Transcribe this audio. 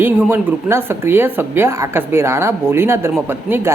Human ગ્રુપના સક્રિય સભ્ય આકાશભાઈ રાણા ભોલીના ધર્મપત્ની.